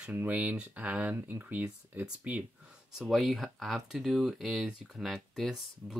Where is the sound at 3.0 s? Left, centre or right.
Centre.